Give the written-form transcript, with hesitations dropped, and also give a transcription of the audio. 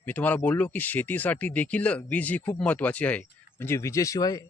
मी तुम्हाला बोललो की शेतीसाठी देखील वीज ही खूप महत्त्वाची आहे. म्हणजे विजेशिवाय.